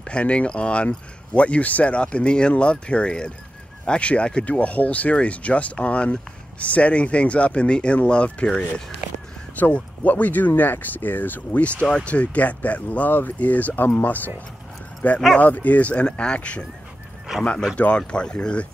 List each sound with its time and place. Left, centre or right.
0.0 s speech: left
11.6 s speech: left
15.3 s speech: left
16.1 s speech: centre
17.3 s horse: centre
17.7 s speech: left